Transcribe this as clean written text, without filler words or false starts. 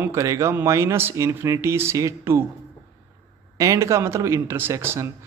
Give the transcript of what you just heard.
करेगा minus infinity से 2, and का मतलब इंटरसेक्शन।